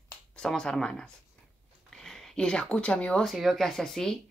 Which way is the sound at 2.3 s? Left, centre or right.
Centre.